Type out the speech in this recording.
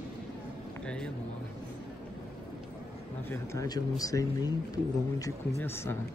É enorme. Na verdade, eu não sei nem por onde começar.